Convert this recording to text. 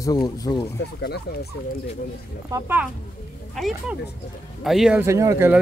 Su canasta, no sé dónde se la Papá, ahí pongo. Ahí el señor que la